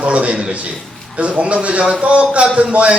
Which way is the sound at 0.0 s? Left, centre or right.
Right.